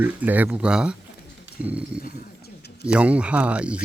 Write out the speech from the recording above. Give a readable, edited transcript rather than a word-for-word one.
내부가 영하.